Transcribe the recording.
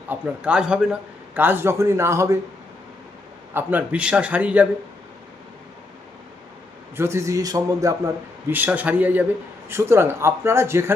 আপনার কাজ হবে না। কাজ যখনই না হবে আপনার বিশ্বাস হারিয়ে যাবে, জ্যোতিষী সম্বন্ধে আপনার বিশ্বাস হারিয়ে যাবে। সুতরাং আপনারা যেখানে